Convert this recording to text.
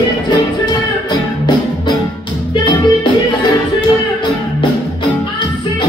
Dedicated to you.